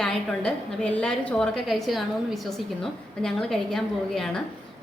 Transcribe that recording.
ആയിട്ടുണ്ട്. അപ്പോൾ എല്ലാവരും ചോറൊക്കെ കഴിച്ച് കാണുമെന്ന് വിശ്വസിക്കുന്നു. അപ്പോൾ ഞങ്ങൾ കഴിക്കാൻ പോവുകയാണ്.